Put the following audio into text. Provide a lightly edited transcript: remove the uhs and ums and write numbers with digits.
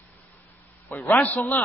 We wrestle not.